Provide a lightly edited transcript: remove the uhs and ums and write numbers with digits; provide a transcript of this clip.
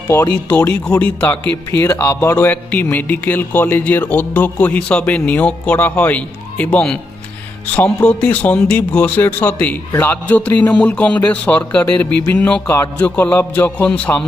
পরই তড়িঘড়ি তাকে ফের আবারও একটি মেডিকেল কলেজের অধ্যক্ষ হিসাবে নিয়োগ করা হয় এবং সম্প্রতি সন্দীপ ঘোষের সাথে রাজ্য তৃণমূল কংগ্রেস সরকারের বিভিন্ন কার্যকলাপ যখন সামনে